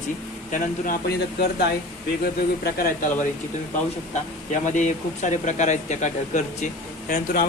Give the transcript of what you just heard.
त्यानंतर आपण इथं कर्द आहे, वेगवेगळे प्रकार आहेत तलवारींचे, तुम्ही पाहू शकता. यामध्ये खूप सारे प्रकार आहेत त्या कर्दचे. त्यानंतर.